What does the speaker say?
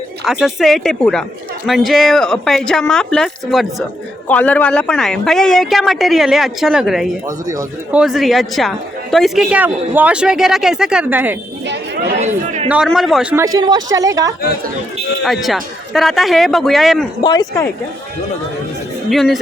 असं सेट आहे पुरा, म्हणजे पैजामा प्लस वरचं कॉलरवाला पण आहे. भैया, ये क्या मटेरियल है? अच्छा लग रहा है ये. होजरी. अच्छा, तो इसके क्या वॉश वगैरह कैसे करना है? Normal wash, machine wash चलेगा? अच्छा, तर आता हे बघूया. हे बॉईज का है क्या?